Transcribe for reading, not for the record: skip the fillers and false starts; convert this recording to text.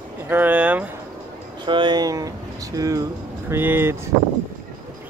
Here I am trying to create.